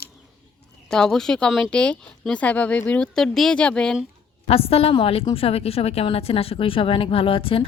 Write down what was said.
তো অবশ্যই কমেন্টে নুসাইবা বেবির উত্তর দিয়ে যাবেন। আসসালামু আলাইকুম সবাইকে, সবাই কেমন আছেন? আশা করি সবাই অনেক ভালো আছেন।